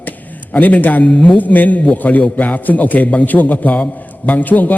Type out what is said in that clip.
อันนี้เป็นการ movement บวก choreograph ซึ่งโอเค บางช่วงก็พร้อม บางช่วงก็